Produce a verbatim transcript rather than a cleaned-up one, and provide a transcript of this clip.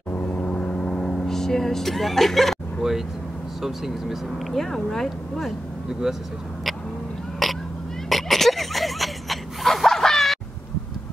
She has that. Wait, something is missing. Yeah, right? What? The glasses, I think.